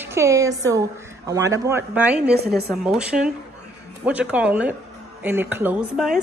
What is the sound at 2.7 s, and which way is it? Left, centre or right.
A woman's voice, centre.